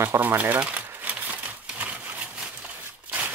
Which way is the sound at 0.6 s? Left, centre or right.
Right.